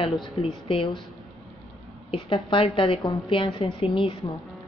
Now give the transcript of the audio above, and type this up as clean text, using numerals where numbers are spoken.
Los filisteos. Esta falta de confianza en sí mismo.